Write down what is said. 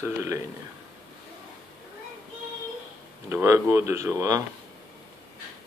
Сожалению. 2 года жила.